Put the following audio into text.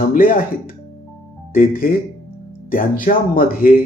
जमले आहेत, तेथे त्यांच्यामध्ये.